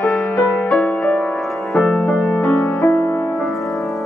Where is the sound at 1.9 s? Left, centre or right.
Centre.